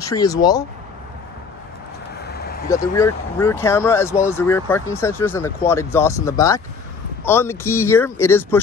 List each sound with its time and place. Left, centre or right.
0.0 s speech: centre
2.2 s vehicle: left
2.7 s speech: centre